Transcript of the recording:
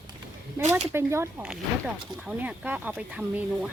ไม่ว่าจะเป็นยอดอ่อนหรือว่าดอกของเขาเนี่ยก็เอาไปทำเมนู